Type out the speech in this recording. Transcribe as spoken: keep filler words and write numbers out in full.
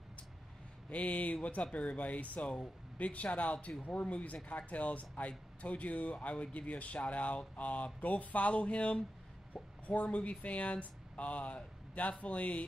Hey, what's up, everybody? So, big shout out to Horror Movies and Cocktails. I told you I would give you a shout out. Uh, go follow him, horror movie fans. Uh, definitely.